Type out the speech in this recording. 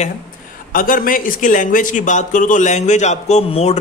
है। अगर मैं इसकी लैंग्वेज की बात करूं तो लैंग्वेज आपको